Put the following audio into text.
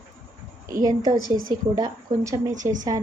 ఎంతో చేసి కూడా కొంచెమే చేశాను.